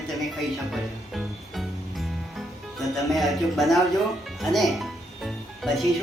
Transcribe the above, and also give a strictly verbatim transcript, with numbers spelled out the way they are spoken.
તમે ખાઈ શકો છો. તો તમે અચૂક બનાવજો અને પછી શું.